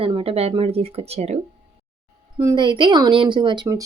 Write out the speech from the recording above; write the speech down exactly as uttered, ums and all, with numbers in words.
అనమాట, బేరమాడి తీసుకొచ్చారు. ముందైతే ఆనియన్స్, పచ్చిమిర్చి.